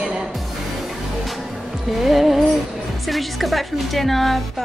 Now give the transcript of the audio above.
Yeah. So we just got back from dinner, but